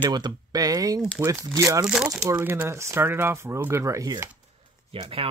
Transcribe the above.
It with a bang with Gyarados, or we're gonna start it off real good right here. You got